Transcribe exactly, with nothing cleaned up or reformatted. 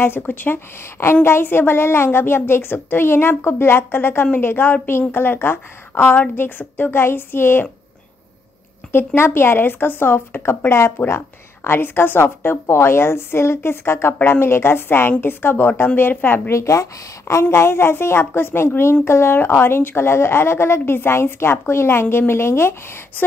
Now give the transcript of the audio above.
ऐसे कुछ है। एंड गाइस ये वाला लहंगा भी आप देख सकते हो, ये ना आपको ब्लैक कलर का मिलेगा और पिंक कलर का। और देख सकते हो गाइस ये कितना प्यारा है, इसका सॉफ्ट कपड़ा है पूरा और इसका सॉफ्ट पॉयल सिल्क इसका कपड़ा मिलेगा, सेंट इसका bottom where fabric है। एंड गाइस ऐसे ही आपको इसमें green colour, orange colour, अलग अलग डिज़ाइंस के आपको ये लहंगे मिलेंगे। सो।